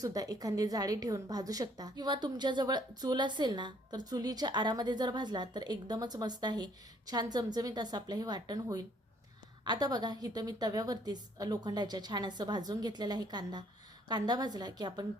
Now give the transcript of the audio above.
सुद्धा एखादी जाळी ठेवून भाजू शकता किंवा तुमच्याजवळ चूल असेल ना तर चुलीच्या आरामध्ये जर भाजला तर एकदमच मस्त आहे, छान चमचमीत असं आपलं हे वाटण होईल. आता बघा, इथं मी तव्यावरतीच लोखंडाच्या छान असं भाजून घेतलेलं आहे कांदा. कांदा भाजला की आपण